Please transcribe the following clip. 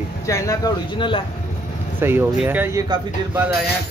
China का original है। सही हो गया। ठीक है, ये काफी देर बाद आए हैं।